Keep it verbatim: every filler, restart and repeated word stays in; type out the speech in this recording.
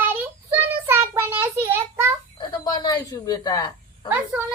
સોનું શાક બનાવશું એક તો. એ તો બનાવીશું બેટા. પણ સોનું.